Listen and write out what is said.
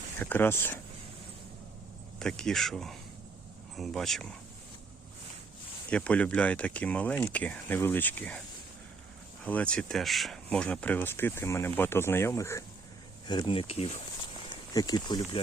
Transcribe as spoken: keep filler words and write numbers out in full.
Якраз такі, що вон, бачимо. Я полюбляю такі маленькі, невеличкі, але ці теж можна пригостити. У мене багато знайомих грибників, які полюбляють.